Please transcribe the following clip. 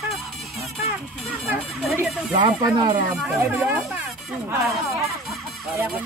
Rampa na, rampa.